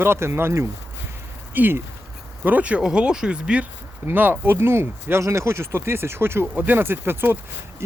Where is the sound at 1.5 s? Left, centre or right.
Right.